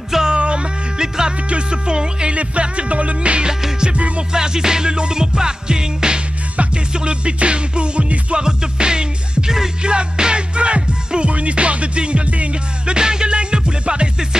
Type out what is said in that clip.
Dorment. Les trafics se font et les frères tirent dans le mille. J'ai vu mon frère giser le long de mon parking, parqué sur le bitume pour une histoire de fling. Clic, clac, bang, bang. Pour une histoire de ding-ling. Le dingueling ne voulait pas rester.